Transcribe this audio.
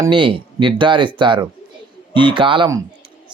నిర్ధారిస్తారు. ఈ కాలం.